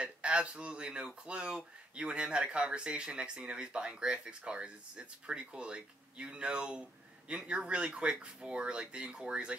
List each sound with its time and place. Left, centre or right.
0.0 s speech: centre